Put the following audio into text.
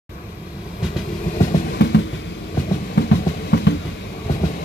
(no speech)